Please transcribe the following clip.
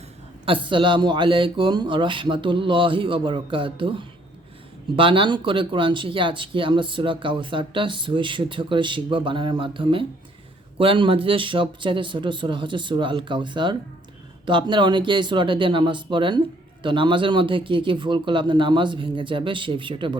আসসালামু আলাইকুম রহমতুল্লাহি ওবরকাত। বানান করে কোরআন শিখে আজকে আমরা সূরা কাউসারটা সহিহ শুদ্ধ করে শিখব বানানের মাধ্যমে। কোরআন মাজিদের সবচাইতে ছোট সূরা হচ্ছে সূরা আল কাউসার। তো আপনারা অনেকে এই সূরাটা দিয়ে নামাজ পড়েন। তো নামাজের মধ্যে কী কী ভুল করলে আপনার নামাজ ভেঙে যাবে সেই বিষয়টা বলে।